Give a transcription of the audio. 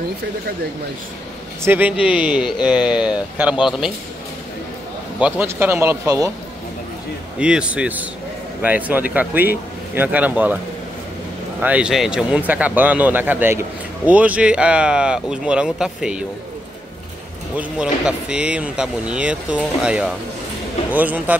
Nem saí da Cadeg, mas... Você vende carambola também? Bota uma de carambola, por favor. Isso, isso. Vai ser uma de caqui e uma carambola. Aí, gente, o mundo se acabando na Cadeg. Hoje os morangos tá feio. Hoje o morango tá feio, não tá bonito. Aí, ó. Hoje não tá